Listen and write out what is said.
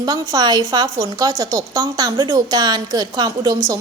บั้งไฟฟ้าฝนก็จะตกต้องตามฤดูกาลเกิดความอุดมสม